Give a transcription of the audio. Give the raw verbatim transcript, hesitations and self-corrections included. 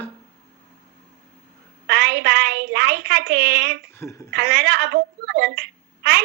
Bye bye. Like atın. Kanala abone olun.